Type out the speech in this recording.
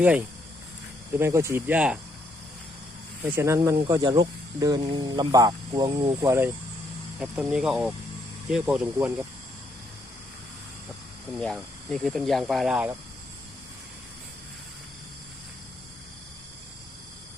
รื่อย หรือไม่ก็ฉีดหญ้า ไม่ฉะนั้นมันก็จะรกเดินลำบากกลัวงูกลัวอะไร ครับต้นนี้ก็ออก เยอะพอสมควรครับ ต้นยางนี่คือต้นยางพาราครับ